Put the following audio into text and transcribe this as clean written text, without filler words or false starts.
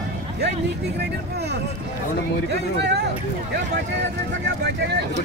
നമ്മുടെ മോരിക്കുട്ടിന് കൊടുത്തിട്ട്.